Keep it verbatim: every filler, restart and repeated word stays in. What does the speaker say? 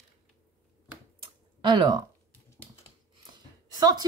Alors,